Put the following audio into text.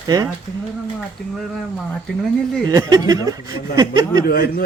മാറ്റങ്ങൾ തന്നെയല്ലേ? ഗുരുവായൂർന്ന്.